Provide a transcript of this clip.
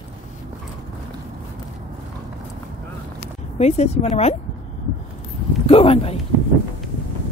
Wait, sis, you want to run? Go run, buddy.